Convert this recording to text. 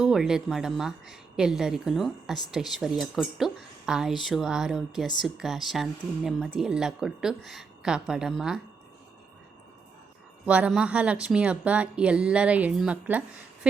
ಒಳ್ಳೇದು ಮಾಡಮ್ಮ. ಎಲ್ಲರಿಗೂ ಅಷ್ಟೈಶ್ವರ್ಯ ಕೊಟ್ಟು ಆಯುಷು, ಆರೋಗ್ಯ, ಸುಖ, ಶಾಂತಿ, ನೆಮ್ಮದಿ ಎಲ್ಲ ಕೊಟ್ಟು ಕಾಪಾಡಮ್ಮ. ವರಮಹಾಲಕ್ಷ್ಮಿ ಹಬ್ಬ ಎಲ್ಲರ ಹೆಣ್ಮಕ್ಳ.